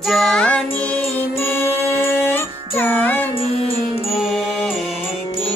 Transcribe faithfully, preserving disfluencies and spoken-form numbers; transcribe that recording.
জানি নে, জানি নে।